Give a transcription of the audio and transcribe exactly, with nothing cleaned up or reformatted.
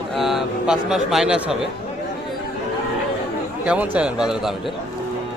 পাঁচ মাস মাইনাস হবে। কেমন চাইলেন বাজারের দাম এটার?